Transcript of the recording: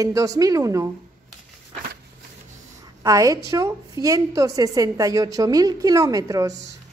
En 2001. Ha hecho 168.000 kilómetros.